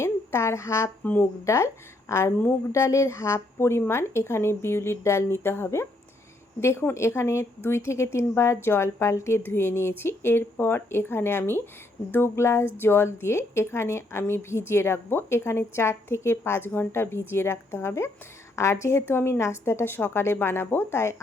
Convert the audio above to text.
তার হাফ মুগ ডাল, আর মুগ ডালের হাফ পরিমাণ এখানে বিউলির ডাল নিতে হবে। দেখুন, এখানে 2 থেকে 3 বার জল পাল্টিয়ে ধুয়ে নিয়েছি। এরপর এখানে আমি 2 গ্লাস জল দিয়ে এখানে আমি ভিজিয়ে রাখবো। এখানে 4 থেকে 5 ঘন্টা ভিজিয়ে রাখতে হবে। আর যেহেতু আমি নাস্তাটা সকালে বানাবো, তাই